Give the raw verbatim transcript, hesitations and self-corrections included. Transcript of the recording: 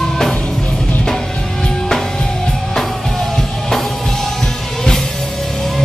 (no speech)